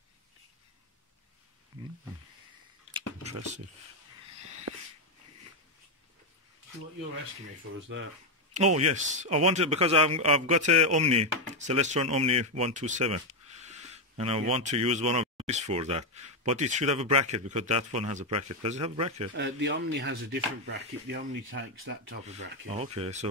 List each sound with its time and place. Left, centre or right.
8.5 s a man's voice: centre
19.3 s speech: right